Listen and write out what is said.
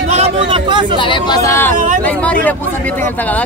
No hagamos una cosa. La vez pasada, la Imari le puso ambiente en el Tagadá.